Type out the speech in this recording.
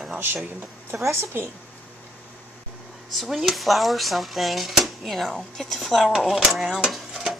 And I'll show you the recipe. So when you flour something, you know, get the flour all around.